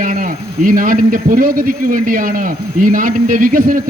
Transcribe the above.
ഈ നാടിന്റെ പുരോഗതിക്ക് വേണ്ടിയാണ്, ഈ നാടിന്റെ വികസനത്തിന്.